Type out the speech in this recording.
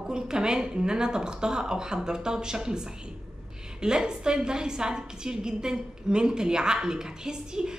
أكون كمان ان أنا طبختها أو حضرتها بشكل صحي. ال lifestyle ده هيساعدك كتير جدا mentally، عقلك هتحسي.